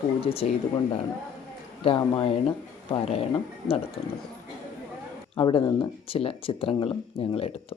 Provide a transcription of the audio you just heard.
പൂജ ചെയ്തുകൊണ്ടാണ് രാമായണ പാരായണം നടത്തുന്നത്. അവിടെ നിന്ന് ചില ചിത്രങ്ങളും ഞങ്ങളെടുത്തു.